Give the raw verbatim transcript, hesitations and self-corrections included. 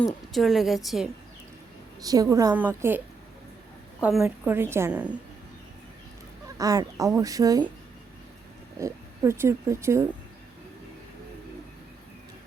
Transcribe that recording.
চলে গেছে, সেগুলো আমাকে কমেন্ট করে জানান। আর অবশ্যই প্রচুর প্রচুর।